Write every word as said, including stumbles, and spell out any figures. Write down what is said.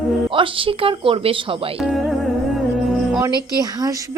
অস্বীকার করবে সবাই। অনেকে হাসবে।